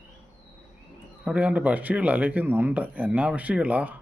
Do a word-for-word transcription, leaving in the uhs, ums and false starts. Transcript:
അവിടെ രണ്ട് പക്ഷികൾ അലയ്ക്കുന്നുണ്ട്. എന്നാ പക്ഷികളാ?